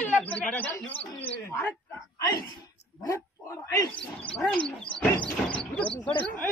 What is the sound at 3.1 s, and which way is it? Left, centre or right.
Speech, left.